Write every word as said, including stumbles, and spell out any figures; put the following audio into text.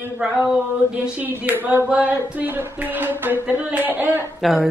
Roll, then she did what what tweet tweet tweet. Oh,